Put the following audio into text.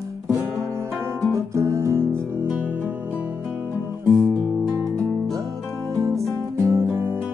Gloria e potenza, date al Signore.